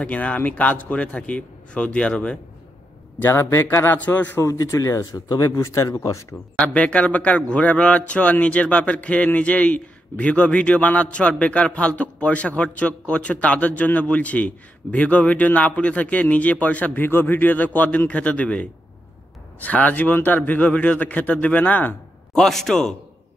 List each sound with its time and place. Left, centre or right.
0.0 s a man's voice: left
3.2 s a man's voice: left
4.4 s speech: left
6.6 s a man's voice: centre
22.3 s a man's voice: centre